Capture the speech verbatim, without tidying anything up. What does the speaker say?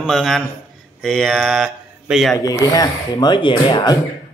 Cảm ơn anh. Thì à, bây giờ về đi ha, thì mới về để ở.